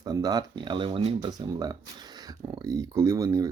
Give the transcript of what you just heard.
Стандартні, але вони без емблем. О, і коли вони.